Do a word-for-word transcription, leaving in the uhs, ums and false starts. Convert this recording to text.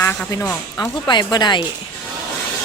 ค่ะพี่น้อง เอาขึ้นไปบ่ได้